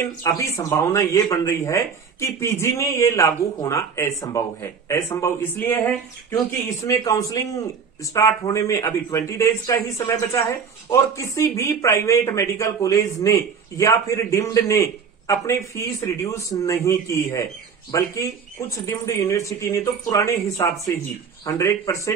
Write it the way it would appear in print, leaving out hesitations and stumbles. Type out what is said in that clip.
अभी संभावना ये बन रही है कि पीजी में ये लागू होना असंभव है। असंभव इसलिए है क्योंकि इसमें काउंसलिंग स्टार्ट होने में अभी 20 डेज का ही समय बचा है और किसी भी private medical college ने या फिर डीम्ड ने अपने फीस रिड्यूस नहीं की है, बल्कि कुछ डीम्ड यूनिवर्सिटी ने तो पुराने हिसाब से ही 100%